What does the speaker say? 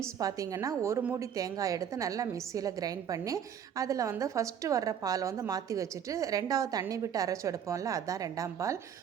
பார்த்திங்கன்னா ஒரு மூடி தேங்காய் எடுத்து நல்லா மிக்சியில் கிரைண்ட் பண்ணி அதில் வந்து ஃபஸ்ட்டு வர்ற பாலை வந்து மாற்றி வச்சுட்டு ரெண்டாவது தண்ணி விட்டு அரைச்சி எடுப்போம்ல, அதுதான் ரெண்டாம் பால்.